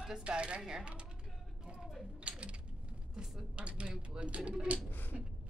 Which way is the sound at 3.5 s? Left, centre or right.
Right.